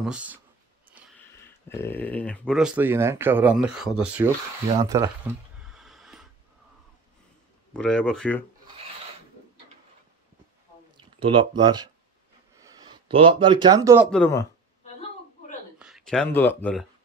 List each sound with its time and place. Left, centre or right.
0.0 s speech: centre
1.7 s speech: centre
4.8 s a sound: centre
7.7 s speech: centre
11.0 s speech: centre
15.8 s speech: centre